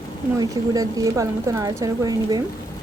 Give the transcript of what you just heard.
মরিচের গুঁড়া দিয়ে ভালো মতো নাড়াচাড়া করে নেবে।